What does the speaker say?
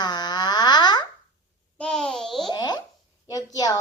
네. 네. 여기요.